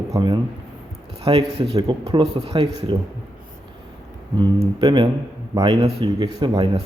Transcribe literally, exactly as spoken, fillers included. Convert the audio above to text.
곱하면 사엑스 제곱 플러스 사엑스죠. 음, 빼면 마이너스 육 엑스 마이너스.